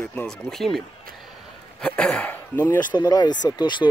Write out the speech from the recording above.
Нас глухими. Но мне что нравится, то что